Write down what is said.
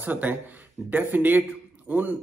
हैं, डेफिनेट उन।